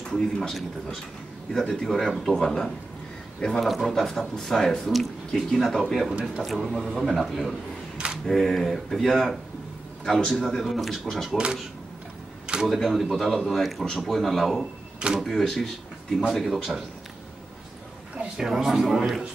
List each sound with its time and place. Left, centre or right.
0.1 s a man's voice: centre
3.6 s speech: centre
12.6 s speech: centre
18.4 s a man's voice: centre